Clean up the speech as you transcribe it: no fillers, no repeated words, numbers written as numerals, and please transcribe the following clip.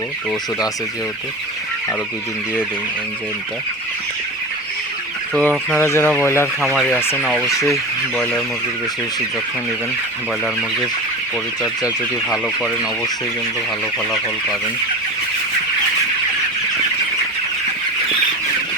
তো ওষুধ আছে যেহেতু আরও 2 দিন দিয়ে দিই এনজাইমটা। তো আপনারা যারা ব্রয়লার খামারি আছেন অবশ্যই ব্রয়লার মুরগির বেশি বেশি যত্ন নেবেন। ব্রয়লার মুরগির পরিচর্যা যদি ভালো করেন অবশ্যই কিন্তু ভালো ফলাফল পাবেন।